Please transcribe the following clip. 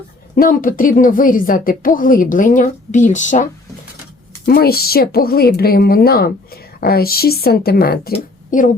Нам потрібно вирізати поглиблення більше. Ми ще поглиблюємо на 6 см і робимо.